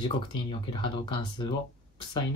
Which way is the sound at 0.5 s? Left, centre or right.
Centre.